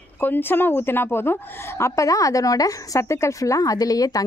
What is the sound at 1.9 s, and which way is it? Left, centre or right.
A woman's voice, left.